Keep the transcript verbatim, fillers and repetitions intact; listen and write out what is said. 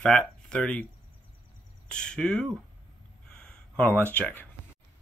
FAT thirty-two? Hold on, let's check.